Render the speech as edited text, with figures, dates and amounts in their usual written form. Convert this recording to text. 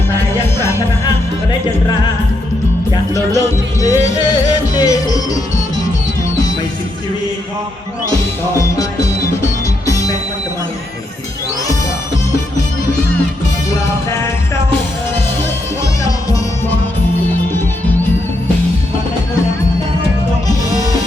แต่ยังปรารถนาก็ได้เจนรา จะหล่นลงเอ ไม่สิ้นชีวิตของเราต่อไป แม้มันจะไม่สิ้นความหวัง กุหลาบแดงเจ้าเอ๋ยขอเจ้าคงความ วันนั้นก็ยังได้ตรง